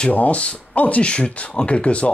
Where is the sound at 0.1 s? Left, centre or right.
Left.